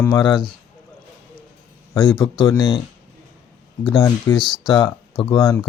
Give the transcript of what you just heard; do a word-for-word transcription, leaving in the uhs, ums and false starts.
મહારાજ હરિભક્તોની જ્ઞાન પીરસતા ભગવાન.